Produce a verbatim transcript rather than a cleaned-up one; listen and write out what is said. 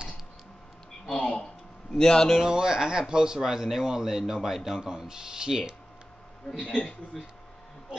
Oh. Yeah, you know what? I have posterized and they won't let nobody dunk on shit.